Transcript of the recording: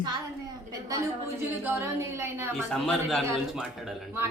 కాదన్నయ్య, పెద్దలు పూజ్యులు గౌరవనీయులైన ఈ సమ్మర్ దాని గురించి మాట్లాడాలంటే.